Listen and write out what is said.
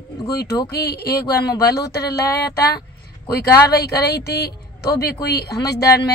कोई ठोकी, एक बार मैं बालोतरा लाया था, कोई कार्रवाई कराई थी तो भी कोई समझदार में।